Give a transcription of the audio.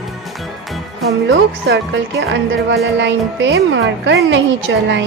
हम लोग सर्कल के अंदर वाला लाइन पे मार्कर नहीं चलाएंगे।